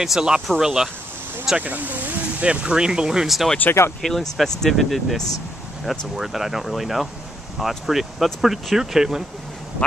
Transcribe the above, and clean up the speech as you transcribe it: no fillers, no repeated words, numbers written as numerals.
Into La Parrilla. Check it out. They have green balloons. No, wait, check out Caitlin's festiveness. That's a word that I don't really know. Oh, that's pretty cute, Caitlin.